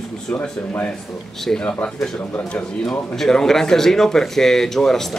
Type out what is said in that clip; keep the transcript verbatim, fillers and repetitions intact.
Discussione sei un maestro. Sì. Nella pratica c'era un gran casino. C'era un gran casino perché Joe era stanco.